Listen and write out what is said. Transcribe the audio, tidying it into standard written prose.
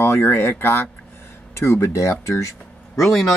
All your Hickok tube adapters. Really nice.